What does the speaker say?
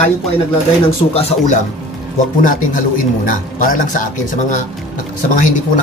Tayo po ay naglagay ng suka sa ulam, huwag po nating haluin muna. Para lang sa akin, sa mga hindi po.